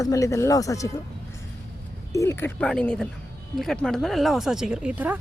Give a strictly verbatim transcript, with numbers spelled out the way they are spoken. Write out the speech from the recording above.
ಆದಮೇಲೆ ಇದೆಲ್ಲ ಹೊಸ ಚಿಗುರು. ಇಲ್ಲಿ ಕಟ್ ಮಾಡೀನಿ ಇದನ್ನು. ಇಲ್ಲಿ ಕಟ್ ಮಾಡಿದ್ಮೇಲೆ ಎಲ್ಲ ಹೊಸ ಚಿಗುರು ಈ ಥರ.